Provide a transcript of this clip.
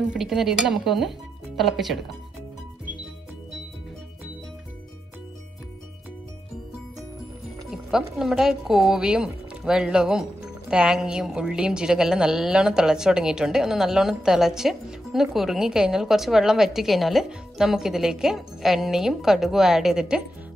പിടിക്കുന്ന രീതിയിൽ നമുക്കൊന്ന് തിളപ്പിച്ചെടുക്കാം. ഇപ്പം നമ്മുടെ കൂവിയും വെള്ളവും തേങ്ങയും ഉള്ളിയും ജീരകമെല്ലാം നല്ലോണം തിളച്ചു തുടങ്ങിയിട്ടുണ്ട്. ഒന്ന് നല്ലോണം തിളച്ച് ഒന്ന് കുറുങ്ങി കഴിഞ്ഞാൽ, കുറച്ച് വെള്ളം വറ്റി കഴിഞ്ഞാൽ നമുക്കിതിലേക്ക് എണ്ണയും കടുകും ആഡ് ചെയ്തിട്ട്